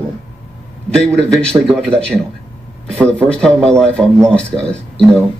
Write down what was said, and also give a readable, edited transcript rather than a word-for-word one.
They would eventually go after that channel. For the first time in my life, I'm lost, guys. You know,